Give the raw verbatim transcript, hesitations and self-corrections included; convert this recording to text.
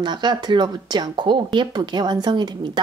가 들러붙지 않고 예쁘게 완성이 됩니다.